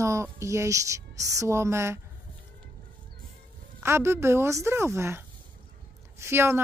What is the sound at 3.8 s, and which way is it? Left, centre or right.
Speech, right.